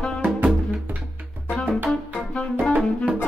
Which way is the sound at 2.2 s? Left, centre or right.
Centre.